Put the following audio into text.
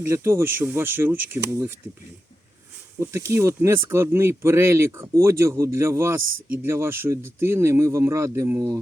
Для того, щоб ваші ручки були в теплі. От такий от нескладний перелік одягу для вас і для вашої дитини ми вам радимо.